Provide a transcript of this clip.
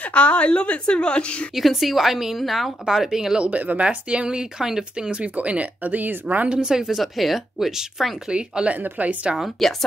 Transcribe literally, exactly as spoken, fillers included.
Ah, I love it so much. You can see what I mean now about it being a little bit of a mess. The only kind of things we've got in it are these random sofas up here, which frankly are letting the place down. Yeah, so